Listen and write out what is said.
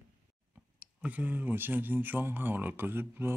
OK，我现在已经装好了，可是不知道。